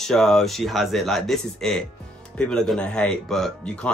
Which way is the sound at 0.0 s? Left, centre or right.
Centre.